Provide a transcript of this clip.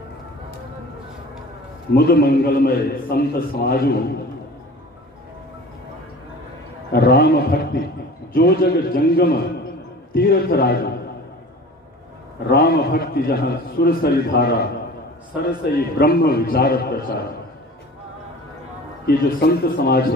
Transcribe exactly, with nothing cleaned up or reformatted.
मुद मंगलमय संत समाजू, राम भक्ति जो जग जंगम तीर्थ राजू, राम भक्ति जहां सुरसरी धारा, सरसई ब्रह्म विचार प्रचार। ये जो संत समाज।